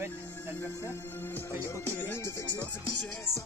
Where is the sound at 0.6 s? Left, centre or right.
Left.